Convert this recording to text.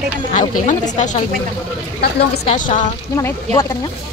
Ay, okay. Mano ti special? Tatlong special. Ni mami, duwa ti kaniya?